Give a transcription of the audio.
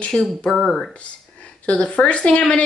Two birds. So the first thing I'm going to